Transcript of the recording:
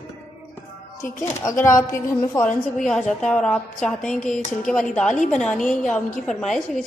ठीक है, अगर आपके घर में फ़ौरन से कोई आ जाता है और आप चाहते हैं कि छिलके वाली दाल ही बनानी है या उनकी फरमाइश है।